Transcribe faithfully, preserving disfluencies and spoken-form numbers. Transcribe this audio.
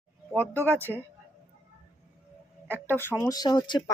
পদ্ম গাছে একটা সমস্যা হচ্ছে।